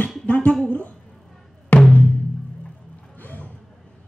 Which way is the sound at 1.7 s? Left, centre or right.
Left.